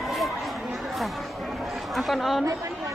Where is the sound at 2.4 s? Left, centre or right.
Right.